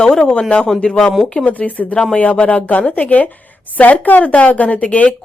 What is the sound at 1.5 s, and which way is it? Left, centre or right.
A woman's voice, left.